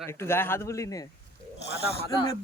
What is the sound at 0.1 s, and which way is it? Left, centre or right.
Speech, centre.